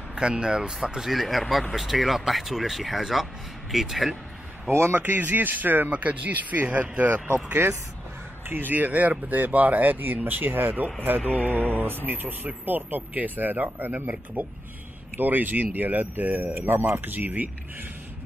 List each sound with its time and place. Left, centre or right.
0.1 s speech: centre
4.6 s a man's voice: right
4.9 s speech: right
7.6 s a man's voice: right
8.5 s speech: right
16.6 s speech: right